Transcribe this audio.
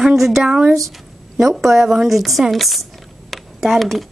$100? Nope, I have 100 cents. That'd be